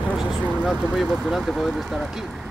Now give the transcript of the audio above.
Es un acto muy emocionante poder estar aquí.